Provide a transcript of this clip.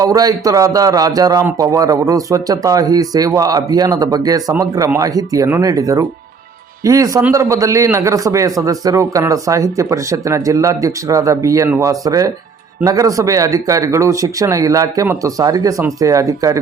ಪೌರಾಯುಕ್ತರಾದ ರಾಜಾರಾಮ್ ಪವಾರ್ ಅವರು ಸ್ವಚ್ಛತಾ ಹಿ ಸೇವಾ ಅಭಿಯಾನದ ಬಗ್ಗೆ ಸಮಗ್ರ ಮಾಹಿತಿಯನ್ನು ನೀಡಿದರು. ಈ ಸಂದರ್ಭದಲ್ಲಿ ನಗರಸಭೆಯ ಸದಸ್ಯರು, ಕನ್ನಡ ಸಾಹಿತ್ಯ ಪರಿಷತ್ತಿನ ಜಿಲ್ಲಾಧ್ಯಕ್ಷರಾದ ಬಿಎನ್ ವಾಸರೆ, ನಗರಸಭೆಯ ಅಧಿಕಾರಿಗಳು, ಶಿಕ್ಷಣ ಇಲಾಖೆ ಮತ್ತು ಸಾರಿಗೆ ಸಂಸ್ಥೆಯ ಅಧಿಕಾರಿಗಳು.